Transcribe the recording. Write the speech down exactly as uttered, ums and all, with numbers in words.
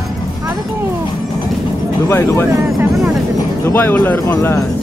அதுக்கும் Dubai Dubai seven Dubai உள்ள இருக்கும்ல.